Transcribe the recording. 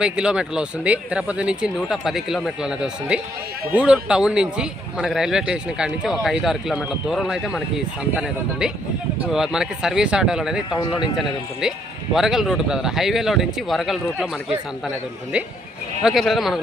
కిలోమీటర్లు వస్తుంది. తిరుపతి నుంచి 110 కిలోమీటర్లు అనేది వస్తుంది. గూడూరు టౌన్ నుంచి మనకి రైల్వే స్టేషన్ కాడి నుంచి ఒక 5-6 కిలోమీటర్ల దూరంలో అయితే మనకి సంత అనేది ఉంటుంది. మనకి సర్వీస్ ఆటోలు అనేది టౌన్లో నుంచి అనేది ఉంటుంది. వరగల్ రూట్ బ్రదర్, హైవేలో నుంచి వరగల్ రూట్లో మనకి సంత అనేది ఉంటుంది. ఓకే బ్రదర్, మనకు.